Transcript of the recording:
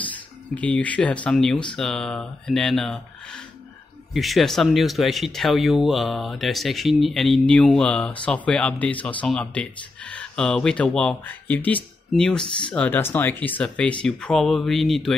Okay, you should have some news, and then you should have some news to actually tell you there's actually any new software updates or song updates. Wait a while. If this news does not actually surface, you probably need to